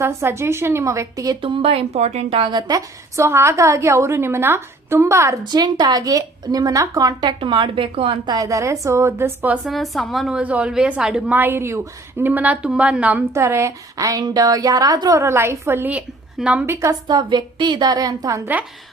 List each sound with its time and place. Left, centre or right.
0.0 s a woman's voice: right
1.4 s speech: right
2.4 s a woman's voice: right
2.7 s a woman's voice: right
5.4 s a woman's voice: right
8.3 s a woman's voice: right
9.6 s speech: centre
10.3 s a woman's voice: centre
11.3 s a woman's voice: right
12.2 s a woman's voice: right
13.3 s a woman's voice: right
15.2 s a woman's voice: right
15.9 s a woman's voice: centre
17.1 s a woman's voice: right